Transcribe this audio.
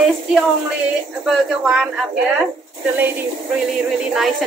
It's the only burger one up here. The lady really, really nice.